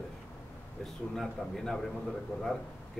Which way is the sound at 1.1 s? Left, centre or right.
Centre.